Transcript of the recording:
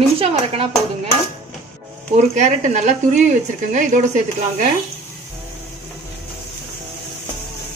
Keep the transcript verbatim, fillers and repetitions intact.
நிமிஷம் வதக்கினா போதுங்க. ஒரு கேரட்டு நல்லா துருவி வச்சிருக்கேங்க, இதோட சேர்த்துக்கலாங்க.